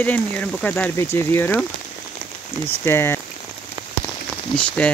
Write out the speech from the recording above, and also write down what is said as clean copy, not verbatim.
Beceremiyorum, bu kadar beceriyorum. İşte. İşte.